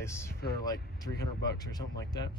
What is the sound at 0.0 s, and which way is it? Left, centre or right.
Speech, centre.